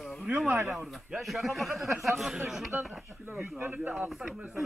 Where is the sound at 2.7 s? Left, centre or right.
Right.